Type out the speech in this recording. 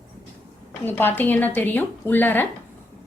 இங்கே பார்த்தீங்கன்னா தெரியும் உள்ளார.